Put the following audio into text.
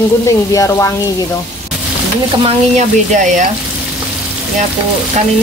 Gunting biar wangi gitu. Ini kemanginya beda ya. Ini aku kan ini.